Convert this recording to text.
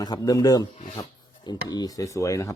นะครับ เดิมๆนะครับ NPE สวยๆนะครับ